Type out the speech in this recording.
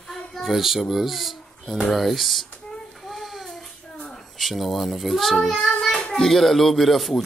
Vegetables and rice. She don't want no vegetables. You get a little bit of food.